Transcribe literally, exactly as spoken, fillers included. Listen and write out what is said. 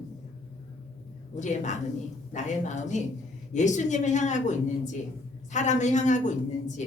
우리의 마음이, 나의 마음이 예수님을 향하고 있는지 사람을 향하고 있는지.